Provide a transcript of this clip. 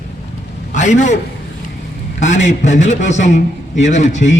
అయినా కానీ ప్రజల కోసం ఏదైనా చెయ్యి.